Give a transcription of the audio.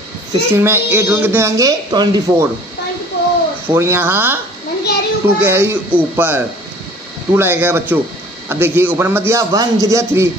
16 में 8 कितने आएंगे? 24। 4 यहाँ, 2 कैरी ऊपर, 2 लगेगा बच्चों। अब देखिए ऊपर नंबर दिया 1, नीचे दिया 3।